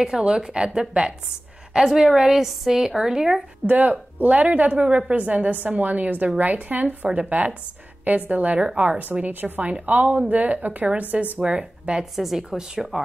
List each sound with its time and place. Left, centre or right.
0.2 s a woman's voice: centre
3.6 s speech: right
5.1 s speech: right
11.3 s speech: right
12.0 s a woman's voice: centre